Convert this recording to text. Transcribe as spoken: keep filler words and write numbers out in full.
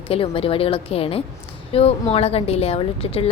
പരിപാടികളൊക്കെയാണ്. ഒരു മോളെ കണ്ടില്ലേ, അവളിട്ടിട്ടുള്ള.